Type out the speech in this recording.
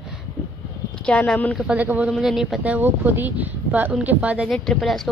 क्या नाम है उनके फादर का वो तो मुझे नहीं पता है। वो खुद ही उनके फादर ने ट्रिपल एच को।